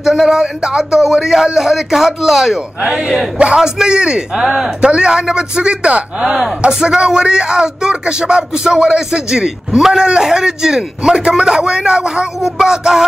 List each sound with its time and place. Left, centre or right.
0.0 s speech: centre; by 6.0 s right
6.2 s speech: centre